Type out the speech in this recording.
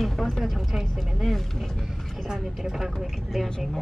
버스가 정차했으면은 기사님들이 벌금을 이렇게 내야 되고.